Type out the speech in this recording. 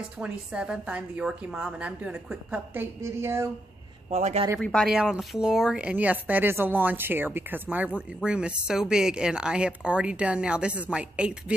27th, I'm the Yorkie Mom, and I'm doing a quick pupdate video while I got everybody out on the floor. And yes, that is a lawn chair because my room is so big, and I have already done now, this is my 8th